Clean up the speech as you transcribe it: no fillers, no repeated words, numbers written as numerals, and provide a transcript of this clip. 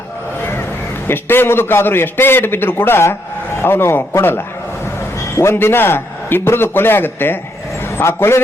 ಎಷ್ಟೇ ಮುದುಕಾದರೂ, ಎಷ್ಟೇ ಏಟು ಬಿದ್ದರೂ ಕೂಡ ಅವನು ಕೊಡಲ್ಲ. ಒಂದಿನ ಇಬ್ಬರದು ಕೊಲೆ ಆಗುತ್ತೆ. ಆ ಕೊಲೆ.